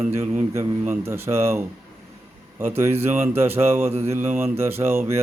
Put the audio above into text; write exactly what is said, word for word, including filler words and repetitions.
তানজিউল মুলকা মিম্মান তাশাউ ওয়া তুইজ্জু মান তাশাউ ওয়া তুযিল্লু মান তাশাউ।